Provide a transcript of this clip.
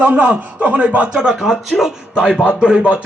না। তখন এই বাচ্চাটা কাঁদছিল, তাই বাধ্য হয়ে বাচ্চা।